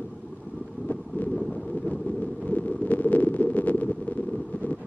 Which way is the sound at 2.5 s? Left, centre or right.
Left.